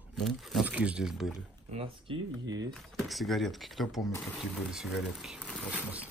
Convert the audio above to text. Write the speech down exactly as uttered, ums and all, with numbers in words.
Да? Носки здесь были. Носки есть. Сигаретки. Кто помнит, какие были сигаретки?